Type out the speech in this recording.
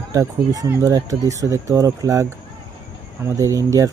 একটা খুবই সুন্দর একটা দৃশ্য দেখতে পারো, ফ্ল্যাগ, আমাদের ইন্ডিয়ার।